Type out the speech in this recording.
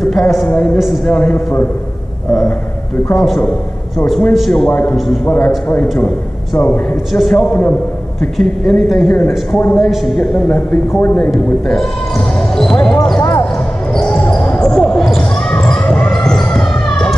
The passing lane, this is down here for the crossover. So it's windshield wipers is what I explained to them. So it's just helping them to keep anything here, and it's coordination, getting them to be coordinated with that.